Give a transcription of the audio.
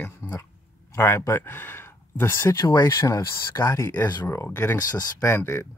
All right, but the situation of Scotty Israel getting suspended.